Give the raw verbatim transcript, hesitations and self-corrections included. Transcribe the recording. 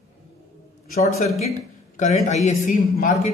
Short circuit current I S C, mark it.